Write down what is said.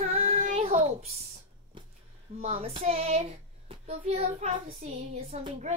High hopes. Mama said, fulfill the prophecy is something great.